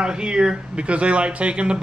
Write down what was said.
Out here because they like taking the